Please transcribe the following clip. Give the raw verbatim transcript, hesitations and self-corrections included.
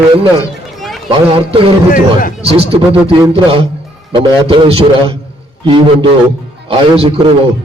ಬಹಳ ಅರ್ಥಗರ್ಭಿತವಾಗಿ ಶಿಸ್ತು ಪದ್ಧತಿಯಿಂದ ನಮ್ಮ ಯಾತಳೇಶ್ವರ ಈ ಒಂದು ಆಯೋಜಕರು.